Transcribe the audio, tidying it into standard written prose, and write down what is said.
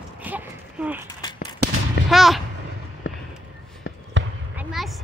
Ha. I must.